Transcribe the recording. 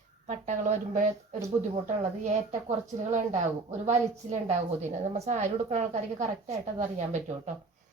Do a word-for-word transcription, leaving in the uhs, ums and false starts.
പട്ടകൾ വരുമ്പോൾ ഒരു ബുദ്ധിമുട്ടുള്ളത് ഏറ്റക്കുറച്ചിലുകൾ ഉണ്ടാകും, ഒരു വലിച്ചിലുണ്ടാകും ഇതിന്. നമ്മൾ സാരി ഉടുക്കുന്ന ആൾക്കാർക്ക് കറക്റ്റായിട്ട് അത് അറിയാൻ പറ്റും കേട്ടോ.